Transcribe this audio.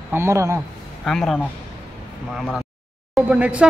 அமரானோ ஆமரானோ ஆமரானோ. இப்போ நெக்ஸ்ட்.